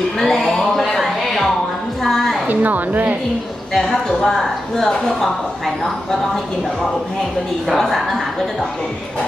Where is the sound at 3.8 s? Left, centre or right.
Centre.